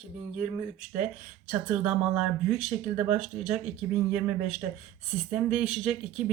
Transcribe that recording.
2023'te çatırdamalar büyük şekilde başlayacak. 2025'te sistem değişecek.